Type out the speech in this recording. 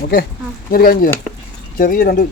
Okay, ഇനി ഒരു കാര്യം ചെയ്യാം, ചെറിയ രണ്ട്.